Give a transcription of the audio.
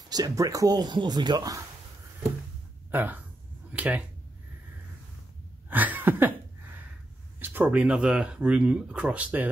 Is it a brick wall? What have we got? Ah, okay. It's probably another room across there.